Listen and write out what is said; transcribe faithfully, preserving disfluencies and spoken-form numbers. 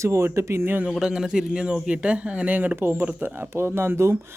പോയിട്ട് പിന്നെ ഒന്നും കൂടെ അങ്ങനെ തിരിഞ്ഞ് നോക്കിയിട്ട് അങ്ങനെ അങ്ങോട്ട് പോകും പുറത്ത്. അപ്പോൾ നന്ദുവും.